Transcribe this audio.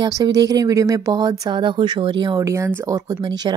आप सभी देख रहे हैं वीडियो में बहुत ज़्यादा खुश हो रही हैं ऑडियंस और ख़ुद मनीषा।